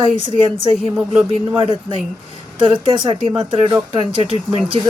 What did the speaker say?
काही स्त्रियांचं हिमोग्लोबिन वाढत नाही, तर त्यासाठी मात्र डॉक्टरांच्या ट्रीटमेंटची.